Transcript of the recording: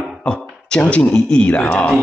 哦，将近1亿啦。将近。